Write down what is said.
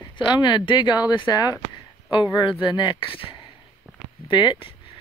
So I'm going to dig all this out over the next bit.